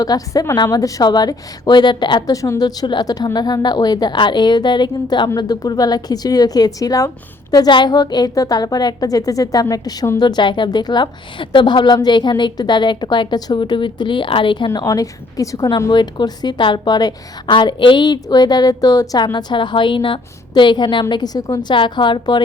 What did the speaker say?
কাটছে, মানে আমাদের সবার ওয়েদারটা এত সুন্দর ছিল, এত ঠান্ডা ঠান্ডা ওয়েদার। আর এই ওয়েদারে কিন্তু আমরা দুপুরবেলা খিচুড়িও খেয়েছিলাম। তো যাই হোক, এই তো তারপরে একটা যেতে যেতে আমরা একটা সুন্দর জায়গা দেখলাম। তো ভাবলাম যে এখানে একটু দাঁড়িয়ে একটা কয়েকটা ছবি টবি তুলি। আর এখানে অনেক কিছুক্ষণ আমরা ওয়েট করছি। তারপরে আর এই ওয়েদারে তো চা না ছাড়া হয়ই না। তো এখানে আমরা কিছুক্ষণ চা খাওয়ার পরে।